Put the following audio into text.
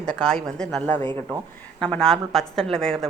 இந்த காய் வந்து நல்லா வேகட்டும். நம்ம நார்மல் பச்சை தண்ணியில் வேகிறத.